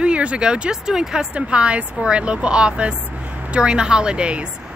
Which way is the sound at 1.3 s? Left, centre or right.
Right.